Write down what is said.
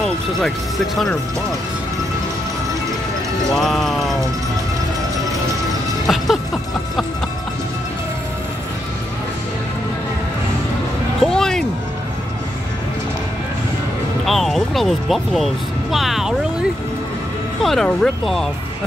It's like 600 bucks. Wow. Coin! Oh, look at all those buffaloes. Wow, really? What a ripoff.